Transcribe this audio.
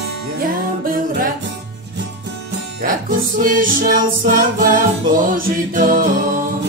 Я был рад, как услышал слова Божий дом.